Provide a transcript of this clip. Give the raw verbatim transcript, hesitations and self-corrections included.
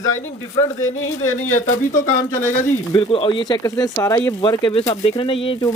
Designing different देनी ही देनी है, तभी तो काम चलेगा जी। बिल्कुल। और ये चेक कर सकते हैं सारा ये वर्क है, आप देख रहे हैं ना, ये जो।